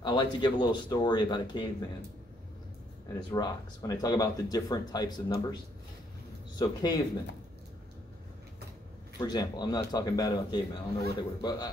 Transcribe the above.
I like to give a little story about a caveman and his rocks when I talk about the different types of numbers. So cavemen, for example, I'm not talking bad about cavemen. I don't know what they were, but